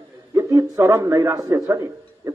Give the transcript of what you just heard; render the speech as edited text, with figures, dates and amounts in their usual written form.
यति चरम नैराश्य छ नि।